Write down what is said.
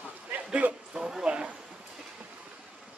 这个。